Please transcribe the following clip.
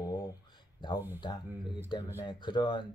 나옵니다. 그렇기 때문에 그런.